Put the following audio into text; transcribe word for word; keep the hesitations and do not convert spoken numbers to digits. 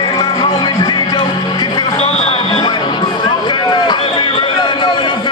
My homie D J, he feel some type of way. Okay, now let me real, I know you.